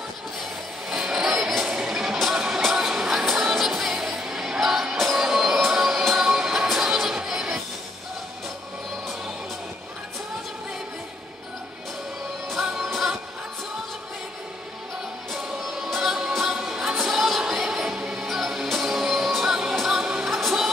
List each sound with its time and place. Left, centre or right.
0.8 s music: centre
12.4 s music: centre
15.3 s music: centre